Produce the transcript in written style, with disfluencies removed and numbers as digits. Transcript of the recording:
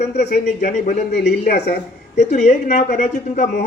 स्वातंत्र्य सैनीक ज्यांनी बलिदान लिहिल्ले आसात तेतून एक नाव कदाचित तुमकां.